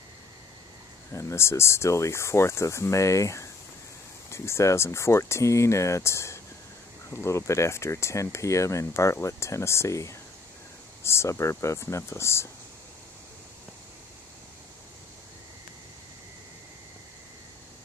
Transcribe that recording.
And this is still the 4th of May, 2014 at a little bit after 10 p.m. in Bartlett, Tennessee, suburb of Memphis.